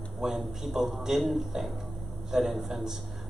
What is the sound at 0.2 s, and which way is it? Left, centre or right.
Speech, centre.